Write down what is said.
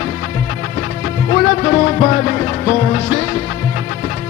ولا تروبالي danger.